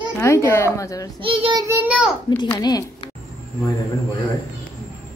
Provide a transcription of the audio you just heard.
है, त्यो मजा गर्छ। मिठी खाने। नुहाइधुवाइ पनि भयो है।